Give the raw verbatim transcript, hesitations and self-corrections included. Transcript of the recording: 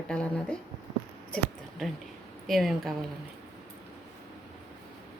పెట్టాలన్నది చెప్తాను రండి, ఏమేమి కావాలని.